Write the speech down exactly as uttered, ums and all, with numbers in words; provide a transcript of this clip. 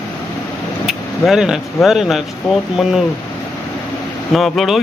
Very nice, very nice. Fort Manur. Now upload हो।